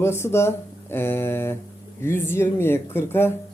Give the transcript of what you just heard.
Burası da 120'ye 40'a.